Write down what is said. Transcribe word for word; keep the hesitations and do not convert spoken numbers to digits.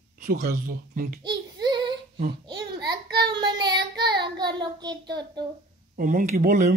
શું ખાસ તો મંકી? એમ અકલ મને અકલ અગરનો કહેતો હતો. ઓ, મંકી બોલે.